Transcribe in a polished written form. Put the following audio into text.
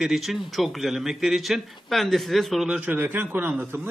İçin, çok güzel emekleri için. Ben de size soruları çözerken konu anlatımını